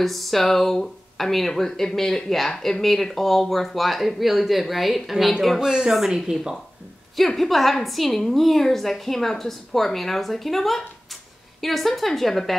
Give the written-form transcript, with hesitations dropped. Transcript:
Was so, I mean, it made it all worthwhile. It really did, right? I mean, it was so many people. You know, people I haven't seen in years that came out to support me, and I was like, you know what? You know, sometimes you have a bad